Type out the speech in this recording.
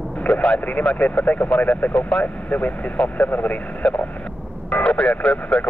K53 Lima, cleared for takeoff, 1 left Echo 5. The wind is 170 degrees, 7 knots. Copy and clear for takeoff.